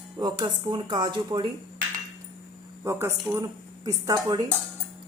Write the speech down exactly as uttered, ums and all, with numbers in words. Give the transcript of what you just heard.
ఒక స్పూన్ కాజు పొడి, ఒక స్పూన్ పిస్తా పొడి.